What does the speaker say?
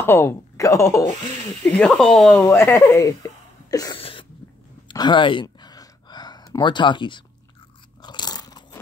Go away. Alright. More Takis.